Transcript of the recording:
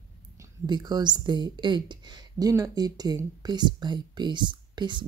Because they ate. Do you know eating piece by piece, piece?